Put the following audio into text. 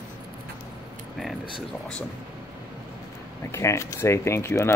Man, this is awesome. I can't say thank you enough.